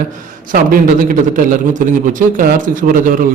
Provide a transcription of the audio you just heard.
So அப்படின்றது கிட்டத்தட்ட எல்லாருக்குமே தெரிஞ்சு போச்சு. கார்த்திக் சுப்புராஜ் அவர்கள்.